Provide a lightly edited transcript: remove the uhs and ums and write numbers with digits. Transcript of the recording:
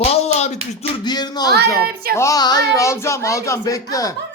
Vallahi bitmiş. Dur diğerini alacağım. Öyle bir şey yok. Hayır, alacağım alacağım bekle.